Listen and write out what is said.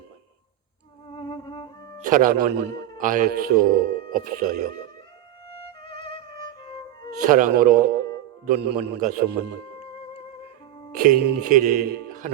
사랑은 알 수 없어요. 사랑으로 눈먼 가슴은 진실.